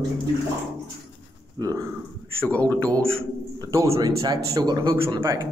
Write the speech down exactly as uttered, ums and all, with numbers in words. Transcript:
Ugh. Still got all the doors. The doors are intact, still got the hooks on the back.